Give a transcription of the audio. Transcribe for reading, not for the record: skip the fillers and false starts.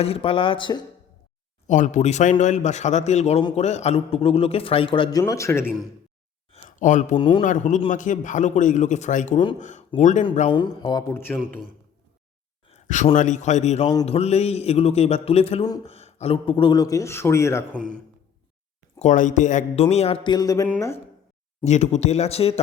ভাজির পালা আছে। অল্প রিফাইন্ড অয়েল বা সাদা তেল গরম করে আলুর টুকরোগুলোকে ফ্রাই করার জন্য ছেড়ে দিন। অল্প নুন আর হলুদ মাখিয়ে ভালো করে এগুলোকে ফ্রাই করুন গোল্ডেন ব্রাউন হওয়া পর্যন্ত। সোনালি খয়েরি রং ধরলেই এগুলোকে এবার তুলে ফেলুন। আলুর টুকরোগুলোকে সরিয়ে রাখুন। কড়াইতে একদমই আর তেল দেবেন না, যেটুকু তেল আছে।